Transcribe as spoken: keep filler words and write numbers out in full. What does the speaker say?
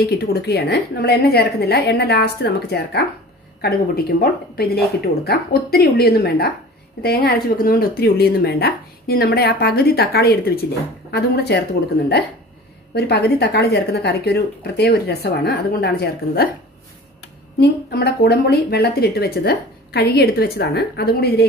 ഇട്ട് കൊടുക്കുകയാണ്. നമ്മൾ എണ്ണ ചേർക്കുന്നില്ല, എണ്ണ ലാസ്റ്റ് നമുക്ക് ചേർക്കാം കടുക് പൊട്ടിക്കുമ്പോൾ. ഇപ്പം ഇതിലേക്ക് ഇട്ട് കൊടുക്കാം. ഒത്തിരി ഉള്ളിയൊന്നും വേണ്ട, തേങ്ങ അരച്ച് വെക്കുന്നതുകൊണ്ട് ഒത്തിരി ഉള്ളിയൊന്നും വേണ്ട. ഇനി നമ്മുടെ ആ പകുതി തക്കാളി എടുത്ത് വെച്ചില്ലേ, അതും കൂടെ ചേർത്ത് കൊടുക്കുന്നുണ്ട്. ഒരു പകുതി തക്കാളി ചേർക്കുന്ന കറിക്കൊരു പ്രത്യേക ഒരു രസമാണ്, അതുകൊണ്ടാണ് ചേർക്കുന്നത്. ഇനി നമ്മുടെ കുടംപുളി വെള്ളത്തിലിട്ട് വെച്ചത് കഴുകി എടുത്ത് വെച്ചതാണ്, അതും കൂടി ഇതിലേക്ക്.